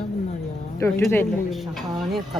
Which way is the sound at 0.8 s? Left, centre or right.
Centre.